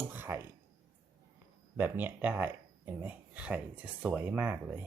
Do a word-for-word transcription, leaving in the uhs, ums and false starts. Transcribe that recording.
ไข่ แบบเนี้ยได้เห็นไหมไข่จะสวยมากเลย